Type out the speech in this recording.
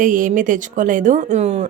ఏమీ తెచ్చుకోలేదు.